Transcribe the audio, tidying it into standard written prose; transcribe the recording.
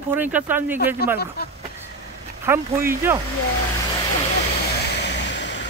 보니까 딴 얘기 하지 말고. 감 보이죠? 예.